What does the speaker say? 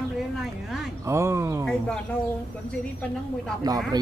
រៀលណាយហើយ អូ ហើយបើនៅបនស៊ីរីប៉ុណ្ណឹងមួយ10 10។